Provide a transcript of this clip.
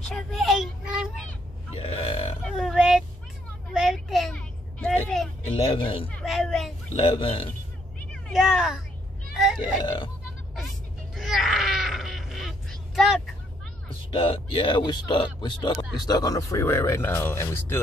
7, 8, 9. Yeah. Red, 10, 11, 11. 11, 11. Yeah. Yeah. Stuck. Stuck. Yeah, we stuck. We stuck. We stuck on the freeway right now, and we still.